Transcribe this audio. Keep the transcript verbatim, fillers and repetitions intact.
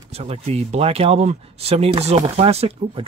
Is that like the Black Album? seventy-eight, this is all the plastic. Oop, I